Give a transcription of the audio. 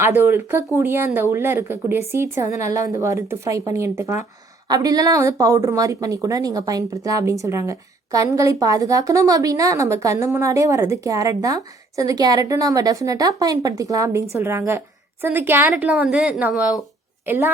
அது இருக்கக்கூடிய அந்த உள்ளே இருக்கக்கூடிய சீட்ஸை வந்து நல்லா வந்து வறுத்து ஃப்ரை பண்ணி எடுத்துக்கலாம். அப்படி இல்லைனா வந்து பவுட்ரு மாதிரி பண்ணி கூட நீங்கள் பயன்படுத்தலாம் அப்படின்னு சொல்கிறாங்க. கண்களை பாதுகாக்கணும் அப்படின்னா நம்ம கண்ணு முன்னாடியே வர்றது கேரட் தான். ஸோ அந்த கேரட்டும் நம்ம டெஃபினட்டாக பயன்படுத்திக்கலாம் அப்படின்னு சொல்கிறாங்க. ஸோ அந்த கேரட்டில் வந்து நம்ம எல்லா